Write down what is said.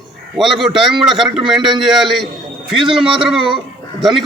వాళ్ళకు టైం కూడా correct maintain చేయాలి. ఫీజులు మాత్రము ధనిక.